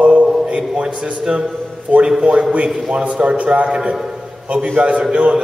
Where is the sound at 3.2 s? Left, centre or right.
Right.